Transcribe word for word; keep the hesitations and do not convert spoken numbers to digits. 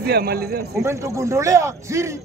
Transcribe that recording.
Umenitugundulea siri.